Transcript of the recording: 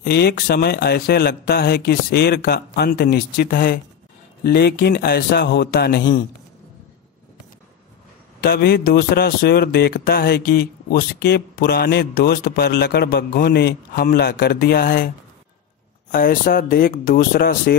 एक समय ऐसे लगता है कि शेर का अंत निश्चित है, लेकिन ऐसा होता नहीं। तभी दूसरा शेर देखता है कि उसके पुराने दोस्त पर लकड़बग्घों ने हमला कर दिया है। ऐसा देख दूसरा शेर।